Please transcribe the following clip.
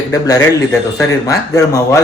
ડબલા red લીધા તો શરીરમાં ગરમાવો.